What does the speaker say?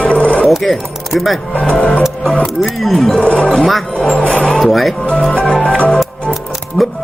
โอเค ขึ้นไป อุ้ย มา สวย บึ๊บ